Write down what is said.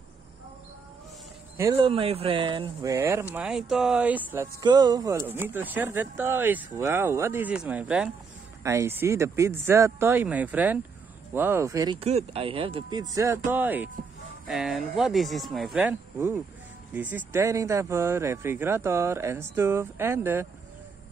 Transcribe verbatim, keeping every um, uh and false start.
Hello my friend, where my toys? Let's go, follow me to share the toys. Wow, what is this, my friend? I see the pizza toy, my friend. Wow, very good. I have the pizza toy. And what is this, my friend? Ooh, this is dining table, refrigerator, and stove, and the